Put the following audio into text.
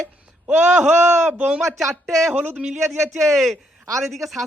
ওহো, বৌমা চারটে হলুদ মিলিয়ে দিয়েছে। আর এদিকে।